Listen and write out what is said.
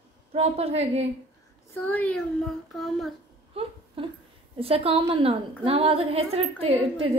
Proper ಹೇಗೆ? ಸಾರಿ ಅಮ್ಮ, common. It's a common noun. ನಾವು ಅದಕ್ಕೆ ಹೆಸರು ಇಟ್ಟಿದ್ದೀವಿ.